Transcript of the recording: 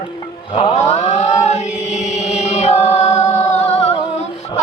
Hari.